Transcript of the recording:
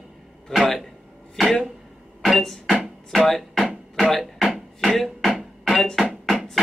3, 4, 1, 2, 3, 4, 1, 2.